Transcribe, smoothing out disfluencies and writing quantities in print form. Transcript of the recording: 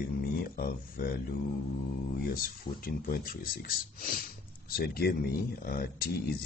Me a value, yes, 14.36. So it gave me T is.